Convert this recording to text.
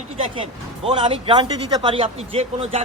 দেখেন বোন, আমি গ্যারান্টি দিতে পারি আপনি যে কোনো জায়গায়।